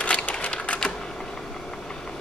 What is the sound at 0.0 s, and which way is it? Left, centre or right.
Typewriter, left.